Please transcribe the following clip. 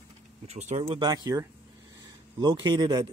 Which we'll start with back here. Located at